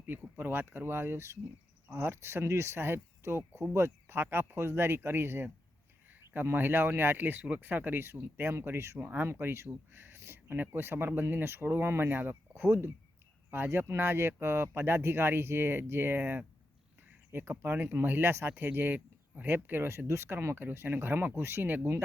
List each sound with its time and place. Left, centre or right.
0.3 s speech: right
20.6 s speech: right